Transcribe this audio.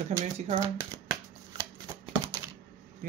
The community card.